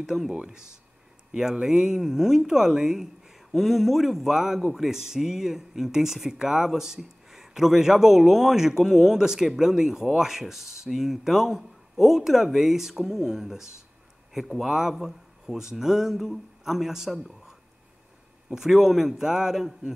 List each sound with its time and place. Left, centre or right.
0.0 s a man's voice: centre
0.3 s a man's voice: centre
18.5 s a man's voice: centre